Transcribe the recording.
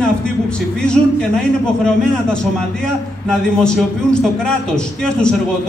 Αυτοί που ψηφίζουν και να είναι υποχρεωμένα τα σωματεία να δημοσιοποιούν στο κράτος και στους εργοδότες.